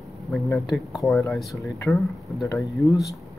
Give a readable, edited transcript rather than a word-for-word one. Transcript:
Magnetic coil isolator that I used.